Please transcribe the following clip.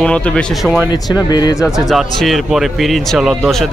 কোনো তো বেশি সময় নিচ্ছি না, বেরিয়ে যাচ্ছি। এরপরে পিরিনশাল্লাহ দশে।